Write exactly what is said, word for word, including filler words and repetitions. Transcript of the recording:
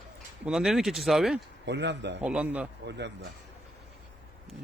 Bunlar nerenin keçisi abi? Hollanda. Hollanda. Hollanda.